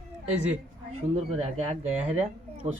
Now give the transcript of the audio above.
এই যে। সুন্দর করে আগে আগ গায়ে হেরা।